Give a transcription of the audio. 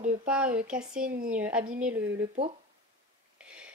De ne pas casser ni abîmer le pot.